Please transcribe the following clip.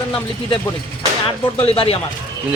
নাম লিপি দেব বণিক। আমি 8 বটতলি বাড়ি আমার।